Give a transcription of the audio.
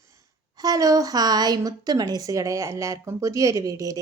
Hello hi മുത്തുമണീസുകളെ, എല്ലാവർക്കും പുതിയൊരു വീഡിയോയിലേക്ക്.